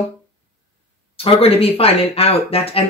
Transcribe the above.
Are going to be finding out that an